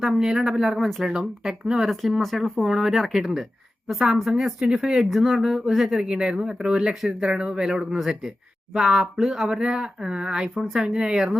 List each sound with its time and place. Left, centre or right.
0.0 s speech: centre
5.0 s speech: centre
7.9 s speech: centre
10.5 s speech: centre